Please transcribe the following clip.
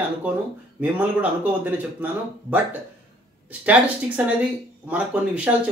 అనుకోను, మిమ్మల్ని కూడా అనుకోవద్దని చెప్తున్నాను. బట్ స్టాటిస్టిక్స్ అనేది మనకు కొన్ని విషయాలు.